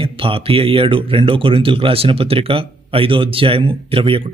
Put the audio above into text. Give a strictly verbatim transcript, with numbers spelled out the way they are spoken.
పాపి అయ్యాడు. రెండో కొరింథీయులకు రాసిన పత్రిక ఐదో అధ్యాయము ఇరవై ఒకటి.